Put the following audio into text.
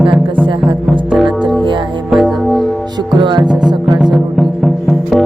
नमस्कार, कसे आहात? मस्त ना? तर हे आहे माझं शुक्रवारचं सकाळचं रुटीन.